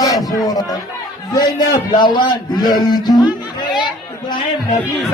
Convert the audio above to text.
Fún wa. Zainab Lawal. Ìyá yìí. Ibrahim Nabi.